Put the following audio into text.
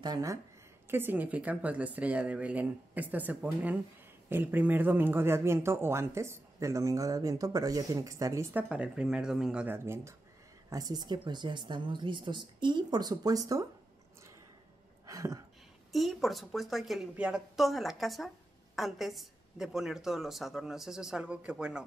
Que significan pues la estrella de Belén. Estas se ponen el primer domingo de Adviento o antes del domingo de Adviento, pero ya tiene que estar lista para el primer domingo de Adviento. Así es que pues ya estamos listos. Y por supuesto hay que limpiar toda la casa antes de poner todos los adornos. Eso es algo que, bueno,